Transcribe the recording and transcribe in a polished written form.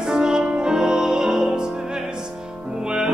Supposes. Well.